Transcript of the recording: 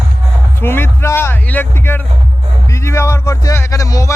সুমিত্রা ইলেকট্রিকের ডিজি ব্যবহার করছে। এখানে মোবাইল।